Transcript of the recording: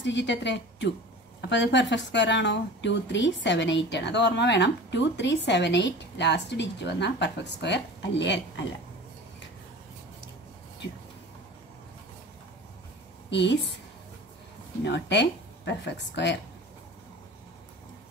Digit എത്ര? 2. അപ്പോൾ അത് പെർഫെക്റ്റ് സ്ക്വയർ ആണോ? 2 3 7 8 ആണ്. അത് ഓർമ്മ വേണം. 2 3 7 8 ലാസ്റ്റ് ഡിജിറ്റ് വന്നാൽ പെർഫെക്റ്റ് സ്ക്വയർ അല്ലേ? അല്ല. Is not a perfect square.